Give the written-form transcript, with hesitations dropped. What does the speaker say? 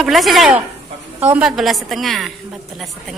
14 ya saya? Oh, 14,5, 14,5.